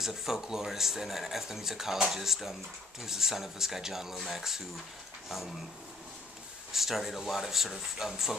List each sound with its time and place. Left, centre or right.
0.0 s speech: centre
6.7 s speech: centre